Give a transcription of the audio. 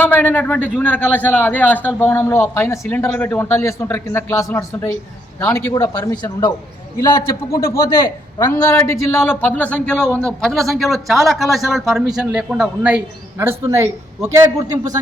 అయినటువంటి జూనియర్ కళాశాల అదే హాస్టల్ భవనంలో పైన సిలిండర్లు పెట్టి వంటలు చేస్తుంటారు, కింద క్లాసులు నడుస్తుంటాయి, దానికి కూడా పర్మిషన్ ఉండవు. ఇలా చెప్పుకుంటూ పోతే రంగారెడ్డి జిల్లాలో పదుల సంఖ్యలో చాలా కళాశాలలు పర్మిషన్ లేకుండా ఉన్నాయి, నడుస్తున్నాయి. ఒకే గుర్తింపు.